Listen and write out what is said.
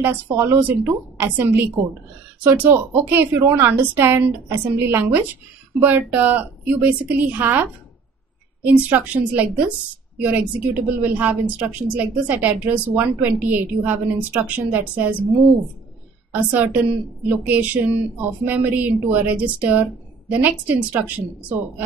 As follows into assembly code. So it's okay if you don't understand assembly language, but you basically have instructions like this. Your executable will have instructions like this. At address 128, you have an instruction that says move a certain location of memory into a register. The next instruction, so